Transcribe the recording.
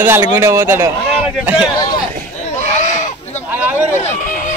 అలుకుంటే పోతాడు.